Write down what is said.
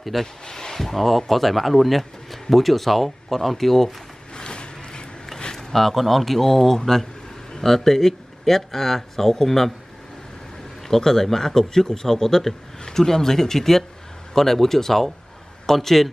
Thì đây nó có giải mã luôn nhé. 4,6 triệu con Onkyo. Con Onkyo đây, TXSA605, có cả giải mã cổng trước cổng sau có tất đây. Chút nữa em giới thiệu chi tiết. Con này 4,6 triệu. Con trên.